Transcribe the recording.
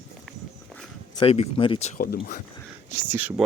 В цей бік ми рідше ходимо. Частіше.